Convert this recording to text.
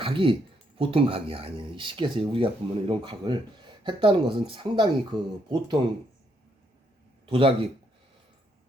각이 보통 각이 아니에요. 쉽게 해서 우리가 보면 이런 각을 했다는 것은 상당히 그 보통 도자기.